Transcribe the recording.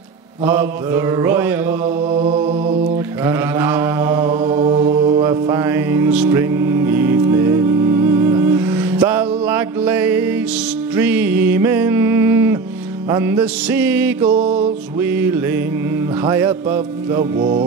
Of the Royal Canal, a fine spring evening, the lag lay streaming and the seagulls wheeling high above the water.